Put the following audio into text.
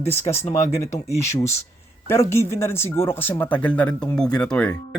Discuss ng mga ganitong issues. Pero given na rin siguro kasi matagal na rin tong movie na to eh.